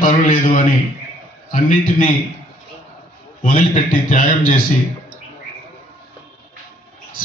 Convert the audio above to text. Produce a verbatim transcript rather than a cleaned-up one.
పర్వాలేదు అని అన్నింటినీ వదిలిపెట్టి త్యాగం చేసి.